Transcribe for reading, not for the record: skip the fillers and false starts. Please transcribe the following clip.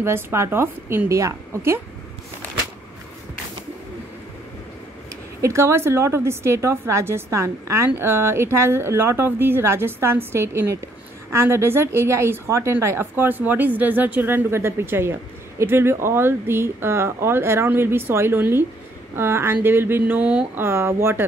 West part of India. Okay. It covers a lot of the state of Rajasthan, and it has a lot of the Rajasthan state in it. And the desert area is hot and dry. Of course, what is desert, children? Look at the picture here. It will be all around will be soil only, and there will be no water.